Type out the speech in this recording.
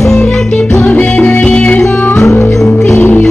திரட்டி போவேன.